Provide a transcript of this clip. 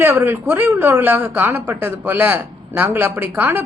அவர்கள் குறைவுள்ளவர்களாக காணப்பட்டது போல நாங்கள் அப்படி காண.